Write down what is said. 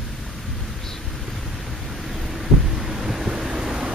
(no speech)